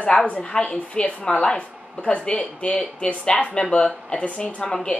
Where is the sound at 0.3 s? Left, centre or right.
Left.